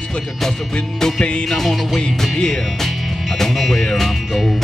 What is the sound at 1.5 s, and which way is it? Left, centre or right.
Music, centre.